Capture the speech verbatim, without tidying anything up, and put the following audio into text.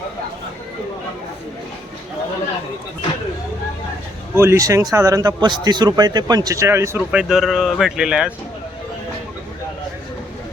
ओली शेंग साधारणतः पस्तीस रुपये ते पंचेचाळीस रुपये दर अ, भेटलेला आहे आज.